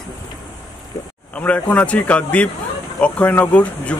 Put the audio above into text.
আমরা এখন আছি কাকদ্বীপ অক্ষয়নগর যুব।